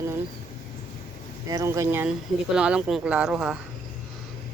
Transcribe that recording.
Ganun. Merong ganyan. Hindi ko lang alam kung klaro ha.